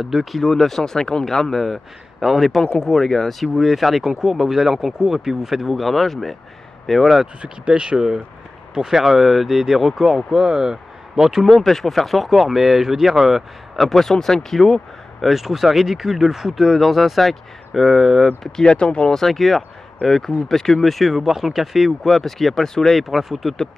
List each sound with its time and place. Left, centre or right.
0.0 s speech: centre
2.6 s speech: centre
7.4 s speech: centre
8.7 s speech: centre
13.8 s speech: centre
15.2 s speech: centre
18.4 s speech: centre
19.1 s speech: centre